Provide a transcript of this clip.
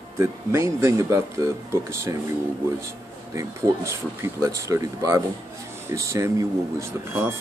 The main thing about the book of Samuel was the importance for people that study the Bible is Samuel was the prophet.